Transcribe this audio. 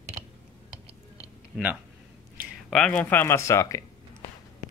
No. Well, I'm going to find my socket.